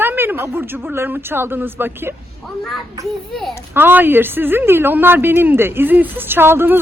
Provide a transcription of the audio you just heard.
Benim abur cuburlarımı çaldınız bakayım? Onlar bizim. Hayır, sizin değil, onlar benim de. İzinsiz çaldınız.